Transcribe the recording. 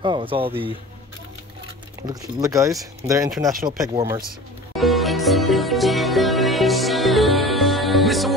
Oh, it's all the... Look guys, they're international peg warmers. It's a new generation. Mr.